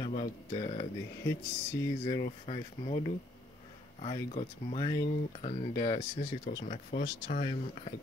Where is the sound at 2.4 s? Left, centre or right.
Left.